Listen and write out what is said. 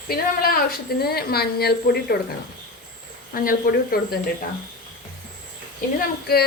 പിന്നെ നമ്മൾ ആവശ്യത്തിന് മഞ്ഞൾപ്പൊടി ഇട്ട് കൊടുക്കണം. മഞ്ഞൾപ്പൊടി ഇട്ട് കൊടുത്തിട്ടുണ്ട് കേട്ടോ. ഇനി നമുക്ക്